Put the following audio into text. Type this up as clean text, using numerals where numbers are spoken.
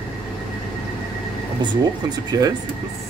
Aber so prinzipiell sieht es